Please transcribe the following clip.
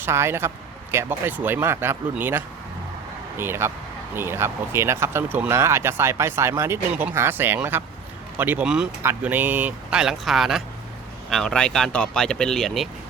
ซ้ายนะครับ แกะบล็อกได้สวยมากนะครับ รุ่นนี้นะ นี่นะครับนี่นะครับโอเคนะครับท่านผู้ชมนะ อาจจะสายไปสายมานิดนึงผมหาแสงนะครับ พอดีผมอัดอยู่ในใต้หลังคานะ รายการต่อไปจะเป็นเหรียญนี้